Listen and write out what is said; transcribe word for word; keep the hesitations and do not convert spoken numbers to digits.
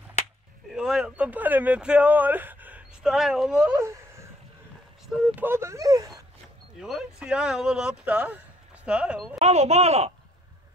Joj, jel to pade meteor? Šta je ovo? Šta mi pada? Joj, čija je ovo lopta? Šta je ovo? Malo, mala!